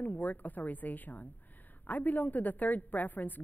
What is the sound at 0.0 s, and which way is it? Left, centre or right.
Speech, left.